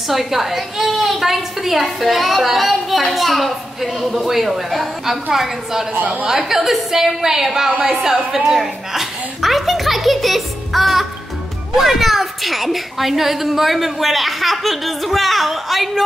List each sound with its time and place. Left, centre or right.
0.1 s a woman's voice: centre
5.9 s a woman's voice: right
6.2 s a woman's voice: centre
9.4 s a child's voice: centre